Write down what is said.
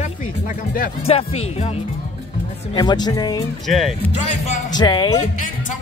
Deafy, like I'm deaf. Deafy. Yep. And what's your name? Jay. Jay.